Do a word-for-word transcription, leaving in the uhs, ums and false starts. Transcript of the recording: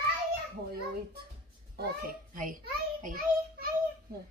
Hooyo, wait. Okay, hay hay.